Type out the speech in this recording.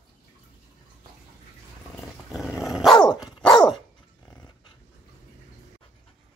(no speech)